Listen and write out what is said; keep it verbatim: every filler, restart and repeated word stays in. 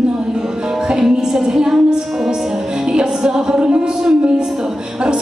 Хай місяць гляне скоса, я загорнусь у місто.